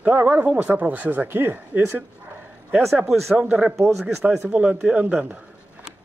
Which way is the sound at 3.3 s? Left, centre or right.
Centre.